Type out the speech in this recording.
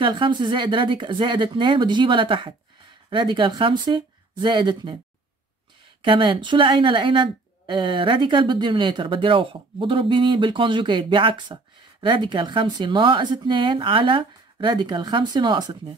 5 زائد radical زائد 2 بدي اجيبها لتحت، radical 5 زائد 2. كمان شو لقينا؟ لقينا radical بال denominator، بدي روحه، بضرب بمين؟ بال conjugate، بعكسها، radical 5 ناقص 2 على radical 5 ناقص 2.